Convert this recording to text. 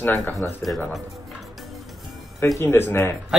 なんか話せればなと。最近ですね、